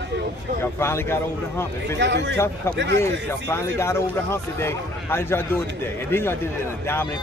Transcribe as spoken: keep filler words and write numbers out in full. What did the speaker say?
Y'all finally got over the hump. It's been, it's been tough a couple years. Y'all finally got over the hump today. How did y'all do it today? And then y'all did it in a dominant